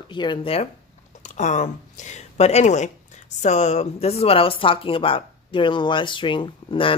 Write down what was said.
Here and there. But anyway, so this is what I was talking about during the live stream. And then